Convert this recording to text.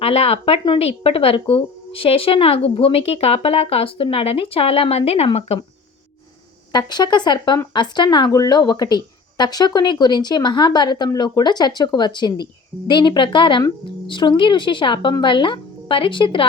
అలా అప్పటి నుండి ఇప్పటి వరకు శేషనాగు భూమికి కాపలా కాస్తున్నాడని చాలామంది నమ్మకం. తక్షక సర్పం అష్టనాగుల్లో ఒకటి. తక్షకుని గురించి మహాభారతంలో కూడా చర్చకు వచ్చింది. దీని ప్రకారం శృంగి ఋషి శాపం వల్ల పరీక్షిత్.